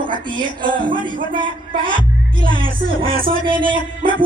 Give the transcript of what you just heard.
กติ เออ พอดีเพิ่นว่า ป๊า อีหล่าซื้อผ้าซอยแม่แน่ มาผ